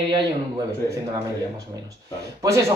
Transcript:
Media y un 9, haciendo la media más o menos. Claro. Pues eso.